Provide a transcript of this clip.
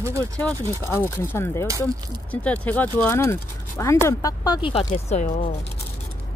흙을 채워주니까 아우 괜찮은데요. 좀 진짜 제가 좋아하는 완전 빡빡이가 됐어요.